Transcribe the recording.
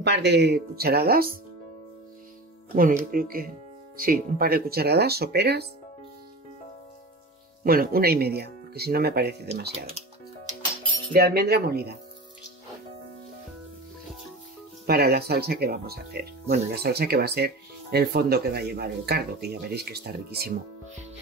Un par de cucharadas. Bueno, yo creo que sí, un par de cucharadas soperas. Bueno, una y media, porque si no me parece demasiado. De almendra molida. Para la salsa que vamos a hacer. Bueno, la salsa que va a ser el fondo que va a llevar el cardo, que ya veréis que está riquísimo.